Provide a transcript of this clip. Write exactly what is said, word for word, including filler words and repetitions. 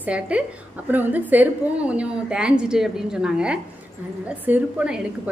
Shirt. அப்புறம் வந்து செருப்பும் கொஞ்சம் தேஞ்சிட்டு அப்படின்னு சொன்னாங்க. அதனால செருப்பும் நான் எடுக்க போகிறேன்.